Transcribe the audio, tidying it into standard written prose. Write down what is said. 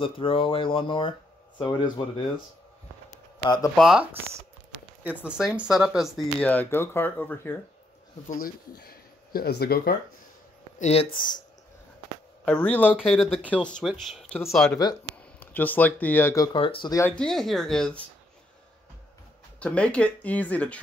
A throwaway lawnmower, so it is what it is. The box, it's the same setup as the GoCart over here, I believe. Yeah, as the GoCart. I relocated the kill switch to the side of it, just like the GoCart. So the idea here is to make it easy to